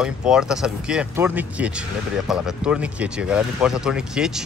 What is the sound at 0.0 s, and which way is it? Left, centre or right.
Speech, centre.